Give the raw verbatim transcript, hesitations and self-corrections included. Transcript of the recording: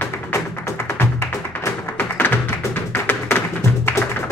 (no speech)